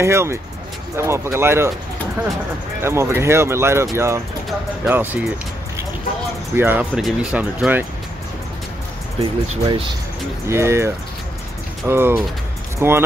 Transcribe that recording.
Helmet. That motherfucker light up. That motherfucking helmet light up, y'all. Y'all see it. We are. I'm finna get me something to drink. Big lituation. Yeah. Oh, what's going